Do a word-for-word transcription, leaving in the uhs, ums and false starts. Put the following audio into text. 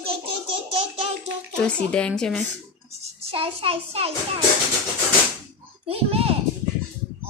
ตัวสีแดงใช่ไหม ใช่ใช่ใช่ใช่ เฮ้ยแม่